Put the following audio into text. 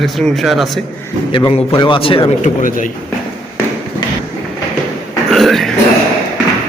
Extinguisher আছে এবং উপরেও আছে। আমি একটু পরে যাই।